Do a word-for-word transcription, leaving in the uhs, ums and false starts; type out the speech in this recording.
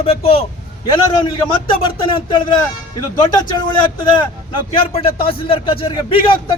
ಬೇಕು. ಏನಾದ್ರು ಅವ್ನು ಇಲ್ಲಿಗೆ ಮತ್ತೆ ಬರ್ತಾನೆ ಅಂತ ಹೇಳಿದ್ರೆ ಇದು ದೊಡ್ಡ ಚಳವಳಿ ಆಗ್ತದೆ. ನಾವು ಕೇರ್ಪೇಟೆ ತಹಸೀಲ್ದಾರ್ ಕಚೇರಿಗೆ ಬೀಗ.